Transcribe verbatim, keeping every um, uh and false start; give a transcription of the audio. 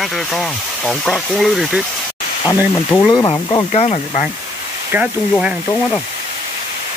Con còn có cuốn lưới đi tiếp. Anh em mình thu lưới mà không có con cá nào các bạn. Cá chung vô hàng trốn hết rồi.